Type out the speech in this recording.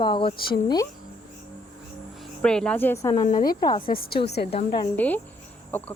బాగా వచ్చింది. ఇప్పుడు ఎలా చేశాను అన్నది ప్రాసెస్ చూసేద్దాం రండి. ఒక